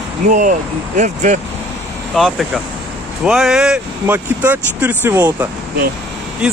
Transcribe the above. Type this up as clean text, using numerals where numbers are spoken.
0 F2. А, така. Това е Makita 40 волта. Да. И